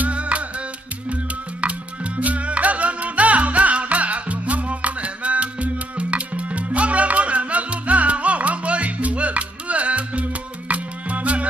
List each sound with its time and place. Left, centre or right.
0.0 s music: right